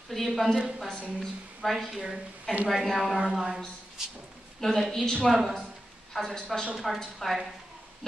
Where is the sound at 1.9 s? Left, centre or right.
Centre.